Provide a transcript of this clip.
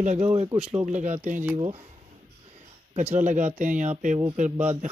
लगा हुआ है, कुछ लोग लगाते हैं जी, वो कचरा लगाते हैं यहाँ पे, वो फिर बाद में।